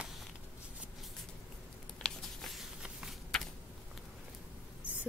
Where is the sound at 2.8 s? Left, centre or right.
Centre.